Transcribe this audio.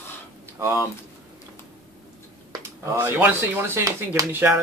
You want to say anything? Give any shout